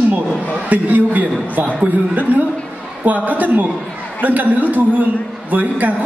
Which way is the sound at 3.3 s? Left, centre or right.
Right.